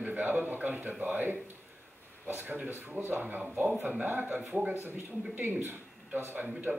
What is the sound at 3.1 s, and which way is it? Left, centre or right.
A man's voice, right.